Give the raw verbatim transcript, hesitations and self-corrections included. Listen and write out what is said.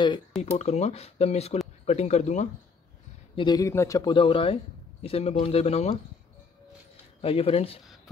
Report करूँगा तब मैं इसको कटिंग कर दूँगा। ये देखिए कितना अच्छा पौधा हो रहा है, इसे मैं बोनसाई बनाऊँगा। आइए फ्रेंड्स।